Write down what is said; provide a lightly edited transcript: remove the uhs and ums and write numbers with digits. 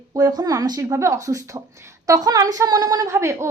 ও এখন মানসিকভাবে অসুস্থ। তখন আনিশা মনে মনে ভাবে, ও।